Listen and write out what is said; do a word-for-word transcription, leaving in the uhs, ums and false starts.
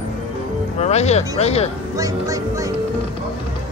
Right here, right here. Flame, flame, flame.